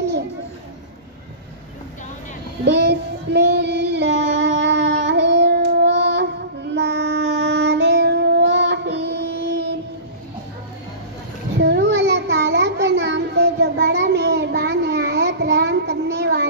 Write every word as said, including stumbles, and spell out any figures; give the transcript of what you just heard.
बिस्मिल्लाहिर्रहमानिर्रहीम। शुरू अल्लाह ताला के नाम से जो बड़ा मेहरबान, निहायत रहम करने वाला।